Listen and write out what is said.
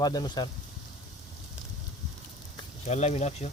સ્વાદ અનુસાર. પછી હલાવી નાખશું.